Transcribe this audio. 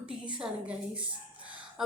ടീസാണ് guys.